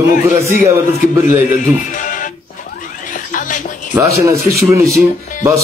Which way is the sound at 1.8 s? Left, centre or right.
Left.